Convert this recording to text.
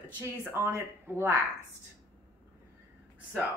cheese on it last. So.